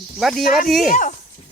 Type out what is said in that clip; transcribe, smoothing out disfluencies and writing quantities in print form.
หวัดดีหวัดดี